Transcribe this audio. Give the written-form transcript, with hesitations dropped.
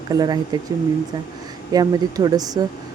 Colour आहे त्या चिमणींचा. यामध्ये थोडंसं.